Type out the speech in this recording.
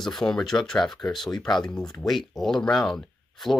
A former drug trafficker, so he probably moved weight all around Florida.